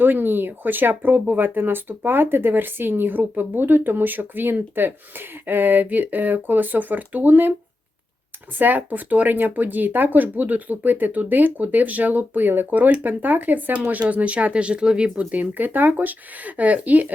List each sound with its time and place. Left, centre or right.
0.0 s speech: right
8.5 s speech: right